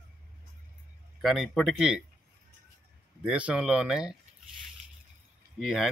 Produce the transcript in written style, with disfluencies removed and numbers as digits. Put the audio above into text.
కానీ ఇప్పటికీ దేశంలోనే ఈ